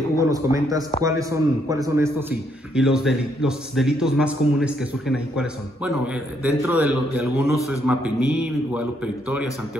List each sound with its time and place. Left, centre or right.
0.2 s a man's voice: centre